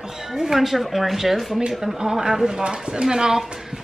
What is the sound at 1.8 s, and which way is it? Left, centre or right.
Speech, centre.